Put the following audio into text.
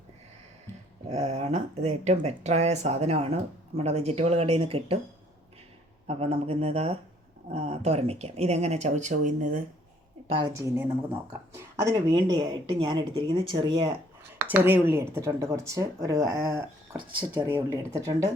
ആണ്. ഇത് ഏറ്റവും ബെറ്ററായ സാധനമാണ്. നമ്മുടെ വെജിറ്റബിൾ കടയിൽ നിന്ന് കിട്ടും. അപ്പോൾ നമുക്കിന്നിത് തോരൻ വയ്ക്കാം. ഇതെങ്ങനെ ചൗ ഇന്നത് പാകം ചെയ്യുന്നതെന്ന് നമുക്ക് നോക്കാം. അതിന് വേണ്ടിയായിട്ട് ഞാൻ എടുത്തിരിക്കുന്നത് ചെറിയ ചെറിയ ഉള്ളി എടുത്തിട്ടുണ്ട്. കുറച്ച് ചെറിയ ഉള്ളി എടുത്തിട്ടുണ്ട്.